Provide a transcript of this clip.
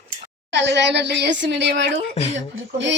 కళ్ళు తాగినట్లు చేస్తున్నాడు ఏమాడు.